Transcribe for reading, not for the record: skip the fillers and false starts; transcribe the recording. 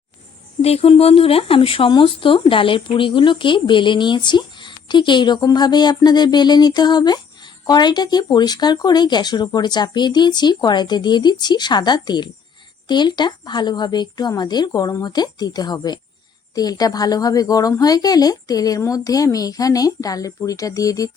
দেখুন বন্ধুরা, আমি সমস্ত ডালের পুরিগুলোকে বেলে নিয়েছি। ঠিক এই রকমভাবেই আপনাদের বেলে নিতে হবে। কড়াইটাকে পরিষ্কার করে গ্যাসের ওপরে চাপিয়ে দিয়েছি। কড়াইতে দিয়ে দিচ্ছি সাদা তেল। তেলটা ভালোভাবে একটু আমাদের গরম হতে দিতে হবে। তেলটা ভালোভাবে গরম হয়ে গেলে তেলের মধ্যে আমি এখানে ডালের পুরিটা দিয়ে দিচ্ছি।